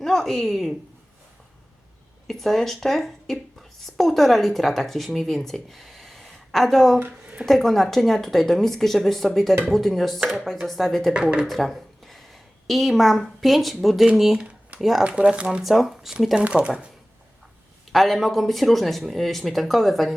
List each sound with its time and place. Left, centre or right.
0.0 s a woman's voice: centre
2.2 s speech: centre
11.1 s speech: centre
11.4 s speech: centre
15.0 s speech: centre
15.4 s speech: centre
16.4 s speech: centre
17.9 s speech: centre